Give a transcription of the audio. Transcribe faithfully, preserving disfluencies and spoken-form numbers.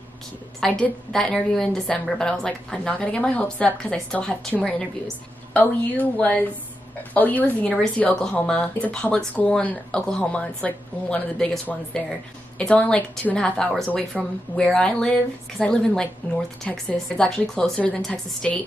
Cute. I did that interview in December, but I was like, I'm not gonna get my hopes up because I still have two more interviews. O U was O U is the University of Oklahoma. It's a public school in Oklahoma. It's like one of the biggest ones there. It's only like two and a half hours away from where I live because I live in like North Texas. It's actually closer than Texas State.